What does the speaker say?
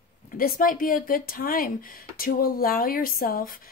This might be a good time to allow yourself